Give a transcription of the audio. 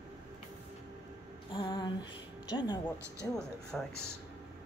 Don't know what to do with it, folks.